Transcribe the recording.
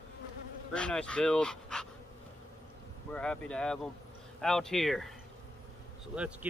Very nice build. We're happy to have them out here. So let's get